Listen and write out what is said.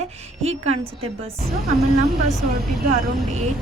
ಹೀಗೆ ಕಾಣಿಸುತ್ತೆ ಬಸ್ಸು. ಆಮೇಲೆ ನಮ್ಮ ಬಸ್ ಹೊರಟಿದ್ದು ಅರೌಂಡ್ 8.